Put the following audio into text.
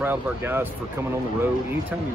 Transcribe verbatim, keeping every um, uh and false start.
Proud of our guys for coming on the road. Anytime you